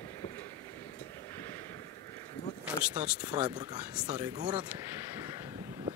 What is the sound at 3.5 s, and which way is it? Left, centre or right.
Speech, centre.